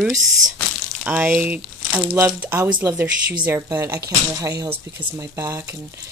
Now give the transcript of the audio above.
I always loved their shoes there, but I can't wear high heels because of my back and